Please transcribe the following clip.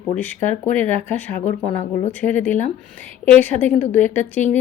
পরিষ্কার করে রাখা সাগরপোনাগুলো ছেড়ে দিলাম। এর সাথে কিন্তু দু একটা চিংড়ি।